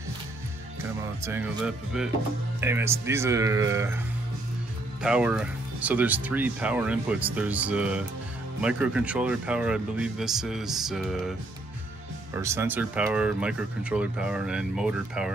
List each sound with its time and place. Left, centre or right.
0.8 s speech: centre
5.0 s speech: centre
12.4 s speech: centre